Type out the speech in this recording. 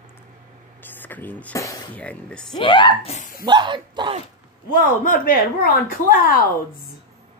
Screenshot behind the scenes. What the? Whoa, Mugman, we're on clouds!